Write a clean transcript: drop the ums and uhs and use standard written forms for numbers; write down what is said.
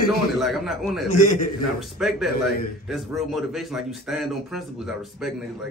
Doing it. Like, I'm not on that. And I respect that. Like, that's real motivation. Like, you stand on principles. I respect niggas like